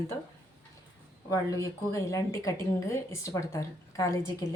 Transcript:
వాళ్ళు ఎక్కువగా ఇలాంటి కటింగ్ ఇష్టపడతారు కాలేజీకి.